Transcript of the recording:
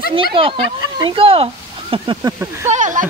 Nico! Nico!